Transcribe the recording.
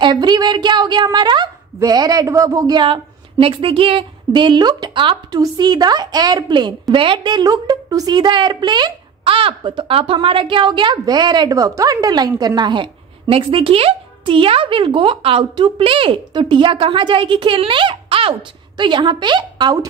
Everywhere क्या हो गया हमारा? वेयर एडवर्ब हो गया। नेक्स्ट देखिए, they looked up to see the airplane. Where they looked to see the airplane? Up. तो अप हमारा क्या हो गया? वेयर एडवर्ब, तो अंडरलाइन करना है। नेक्स्ट देखिए, Tia will go out to play. तो टिया कहाँ जाएगी खेलने? आउट। तो यहाँ पे आउट।